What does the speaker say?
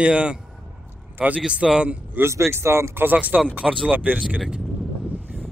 Тажикстан, Өзбекстан, Казакстан каржылап бериш керек.